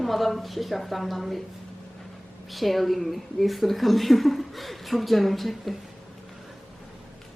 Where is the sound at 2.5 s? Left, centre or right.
Centre.